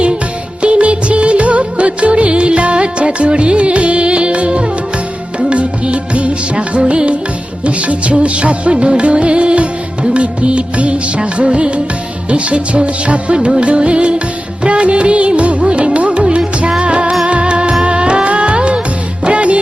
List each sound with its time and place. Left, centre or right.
0.6 s music: right
7.6 s music of bollywood: right
12.3 s music: right